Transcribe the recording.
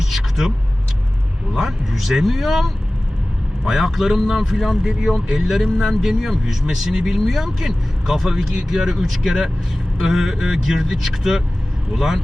Çıktım. Ulan yüzemiyorum. Ayaklarımdan filan deniyorum, ellerimden deniyorum. Yüzmesini bilmiyorum ki. Kafa iki kere, üç kere girdi çıktı. Ulan.